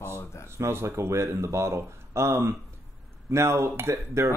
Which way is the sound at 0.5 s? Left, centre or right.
Right.